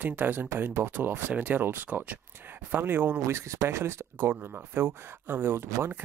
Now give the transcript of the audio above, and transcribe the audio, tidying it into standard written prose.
£15,000 bottle of 70-year-old Scotch. Family-owned whisky specialist Gordon MacPhail unveiled one